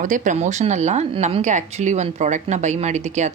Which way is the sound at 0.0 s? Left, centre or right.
Right.